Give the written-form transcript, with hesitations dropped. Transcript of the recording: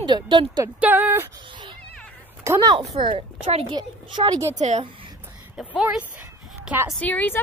Dun, dun, dun, dun. Come out for try to get to the fourth cat series.